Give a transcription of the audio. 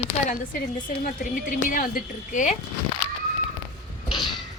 Sir அந்த side இந்த சைடுமா திரும்பி திரும்பி தான் வந்துட்டு இருக்கு.